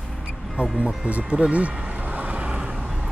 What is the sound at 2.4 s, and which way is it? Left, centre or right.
Vehicle, centre.